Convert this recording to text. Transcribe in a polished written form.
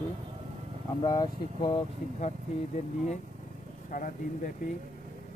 আমরা শিক্ষক শিক্ষার্থীদের নিয়ে সারা দিনব্যাপী।